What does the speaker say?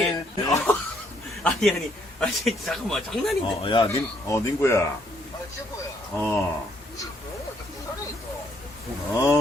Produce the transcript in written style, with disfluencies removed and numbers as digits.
아니, 잠깐만, 장난인데. 야, 닝구야. 아, 친구야. 어. 지금 뭐, 부산에 있어. 어.